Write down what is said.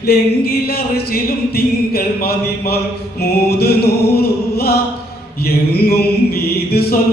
ലെങ്കിലറിശിലും തിങ്കൾ മതിമ മൂത് നൂറുള്ള എങ്ങും മീത്.